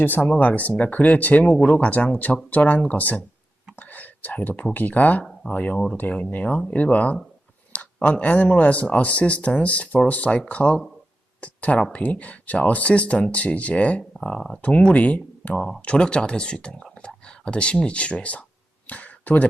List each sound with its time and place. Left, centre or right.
0.0 s speech: left
14.2 s speech: centre
14.6 s speech: left
18.9 s a sound: left